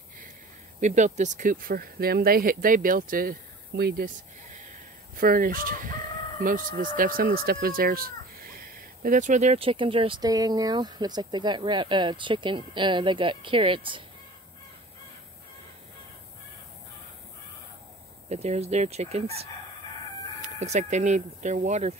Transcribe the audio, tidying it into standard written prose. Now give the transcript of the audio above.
We built this coop for them. They built it. We just furnished most of the stuff. Some of the stuff was theirs. But that's where their chickens are staying now. Looks like they got chicken. They got carrots. But there's their chickens. Looks like they need their water.